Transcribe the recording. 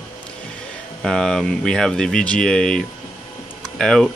We have the VGA out.